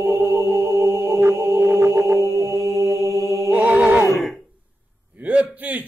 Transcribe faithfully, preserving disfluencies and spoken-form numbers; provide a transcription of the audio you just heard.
Eti.